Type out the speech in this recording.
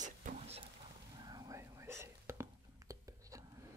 C'est bon, ça va. Ah ouais, ouais, c'est étrange un petit peu ça.